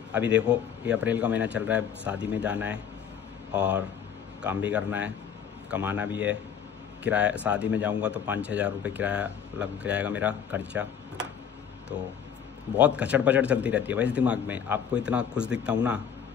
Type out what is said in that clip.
अभी देखो ये अप्रैल का महीना चल रहा है, शादी में जाना है और काम भी करना है, कमाना भी है। किराया शादी में जाऊंगा तो 5-6 हज़ार रुपये किराया लग जाएगा मेरा खर्चा। तो बहुत कचड़ पचड़ चलती रहती है भाई इस दिमाग में। आपको इतना खुश दिखता हूँ ना।